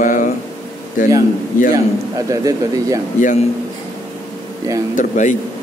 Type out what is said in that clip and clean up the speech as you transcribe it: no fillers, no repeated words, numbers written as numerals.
Dan yang ada that berarti yang terbaik.